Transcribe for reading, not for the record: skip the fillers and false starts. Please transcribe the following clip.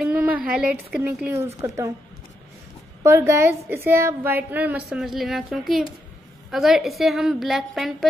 में मैं हाईलाइट्स करने के लिए यूज़ करता हूँ। पर गाइस इसे आप वाइटनर मत समझ लेना, क्योंकि अगर इसे हम ब्लैक पेन पे